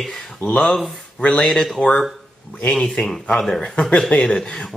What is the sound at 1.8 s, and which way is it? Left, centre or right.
Speech, left.